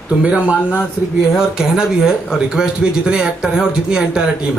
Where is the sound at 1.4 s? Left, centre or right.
Centre.